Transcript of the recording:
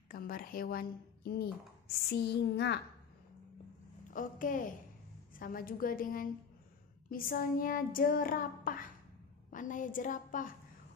Gambar hewan ini, singa. Oke, sama juga dengan misalnya jerapah. Mana ya jerapah?